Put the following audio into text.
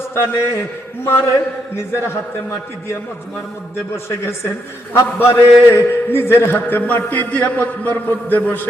স্থানে মারে নিজের হাতে মাটি দিয়ে মজমার মধ্যে বসে গেছেন, আব্বারে নিজের হাতে মাটি দিয়ে মজমার মধ্যে বসে।